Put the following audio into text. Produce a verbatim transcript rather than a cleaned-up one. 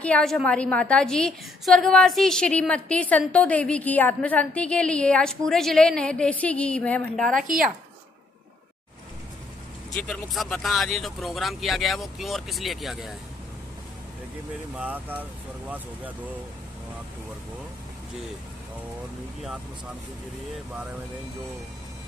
कि आज हमारी माताजी स्वर्गवासी श्रीमती संतो देवी की आत्मशांति के लिए आज पूरे जिले ने देसी घी में भंडारा किया। जी प्रमुख साहब, बता आज ये जो प्रोग्राम किया गया है वो क्यों और किस लिए किया गया है? देखिए, मेरी माँ का स्वर्गवास हो गया दो अक्टूबर को जी, और उनकी आत्म शांति के लिए बारहवें दिन जो।